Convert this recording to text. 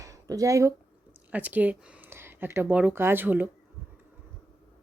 তো যাই হোক, আজকে একটা বড় কাজ হলো।